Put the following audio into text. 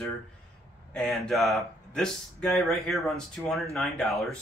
And this guy right here runs $209.